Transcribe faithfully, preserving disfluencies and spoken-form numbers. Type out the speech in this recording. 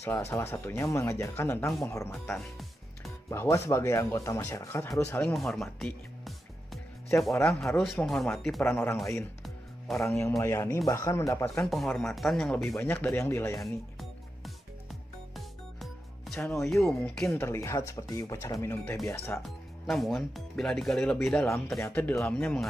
Salah, salah satunya mengajarkan tentang penghormatan. Bahwa sebagai anggota masyarakat harus saling menghormati. Setiap orang harus menghormati peran orang lain. Orang yang melayani bahkan mendapatkan penghormatan yang lebih banyak dari yang dilayani. Chanoyu mungkin terlihat seperti upacara minum teh biasa. Namun, bila digali lebih dalam, ternyata di dalamnya.